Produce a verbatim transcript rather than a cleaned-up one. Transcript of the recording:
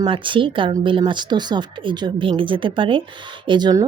মাখছি, কারণ বেলে মাছ তো সফট, এই ভেঙে যেতে পারে এজন্য।